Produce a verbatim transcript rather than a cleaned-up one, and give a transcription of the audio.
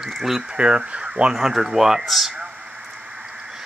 Loop here, one hundred watts.